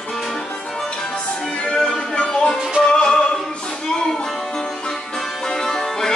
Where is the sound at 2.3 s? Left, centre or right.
Centre.